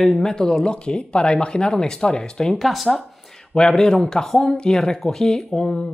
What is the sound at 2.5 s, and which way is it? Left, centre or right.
Speech, centre.